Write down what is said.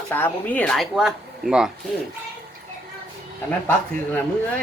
ษาบ่มีหลายกว่า บ่ อันนั้นปักถือนะมึงเอ้ย